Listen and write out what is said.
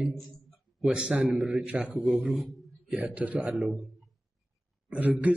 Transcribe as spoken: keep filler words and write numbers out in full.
ወሳኒ ምርጫ ክገብሩ ይሕተቱ ኣለዉ። ርግጽ።